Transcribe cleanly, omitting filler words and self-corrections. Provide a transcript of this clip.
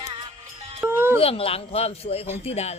เบื้องหลังความสวยของธิดา